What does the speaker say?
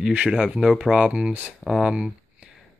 You should have no problems.